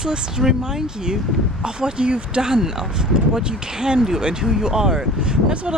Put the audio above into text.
Lists remind you of what you've done, of what you can do and who you are. That's what